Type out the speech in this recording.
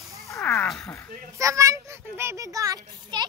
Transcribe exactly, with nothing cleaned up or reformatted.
So one baby got sick.